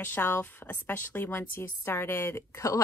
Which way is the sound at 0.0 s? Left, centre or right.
Left.